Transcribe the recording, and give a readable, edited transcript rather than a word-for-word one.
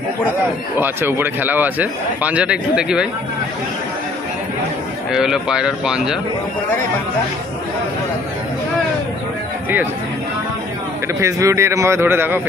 ও আচ্ছা, উপরে খেলাও আছে। পাঞ্জাটা একটু দেখি ভাই। এই হলো পায়রার পাঞ্জা, ঠিক আছে। এটা ফেস বিউটি এরকমভাবে ধরে দেখো।